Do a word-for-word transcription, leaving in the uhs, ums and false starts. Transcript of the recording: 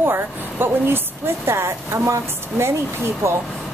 But when you split that amongst many people,